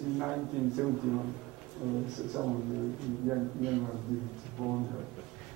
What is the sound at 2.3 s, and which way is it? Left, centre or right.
Speech, centre.